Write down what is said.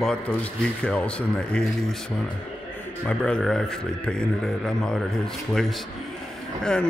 Bought those decals in the 80s when my brother actually painted it. I'm out at his place. And